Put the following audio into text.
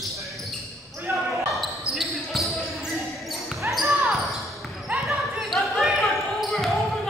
Over.